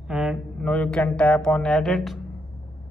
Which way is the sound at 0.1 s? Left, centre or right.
Centre.